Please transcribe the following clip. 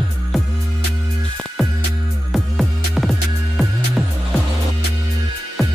(no speech)